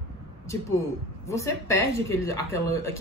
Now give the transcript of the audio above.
Tipo, você perde aquele, aquela,